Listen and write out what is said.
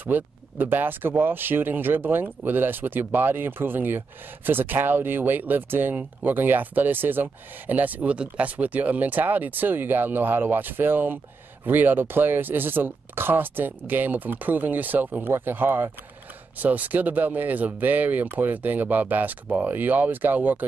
With the basketball, shooting, dribbling, whether that's with your body, improving your physicality, weightlifting, working your athleticism, and that's with your mentality too. You got to know how to watch film, read other players. It's just a constant game of improving yourself and working hard. So skill development is a very important thing about basketball. You always got to work on